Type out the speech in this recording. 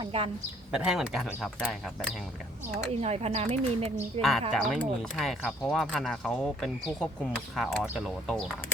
มือนกัน แบตแห้งเหมือนกันครับใช่ครับแบตแห้งเหมือนกัน อ๋ออีกหน่อยพนาไม่มีเป็น อาจจะไม่มีใช่ครับ เพราะว่าพานาเขาเป็นผู้ควบคุมคาออสกับโลโต้ครับ